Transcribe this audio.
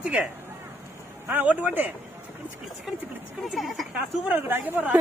ஓட்டு ஓட்டு. சூப்பரா இருக்குடா. இங்க பாரு.